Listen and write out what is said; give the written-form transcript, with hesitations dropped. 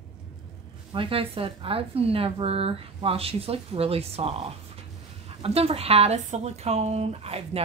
Like I said, I've never, wow, she's like really soft. I've never had a silicone.